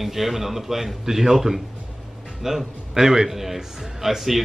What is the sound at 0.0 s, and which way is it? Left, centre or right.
A man's voice, centre.